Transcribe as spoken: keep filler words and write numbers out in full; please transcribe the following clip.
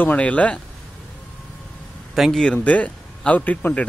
மருத்துவமனையில் தங்கியிருந்து அவர் ட்ரீட்மெண்ட்.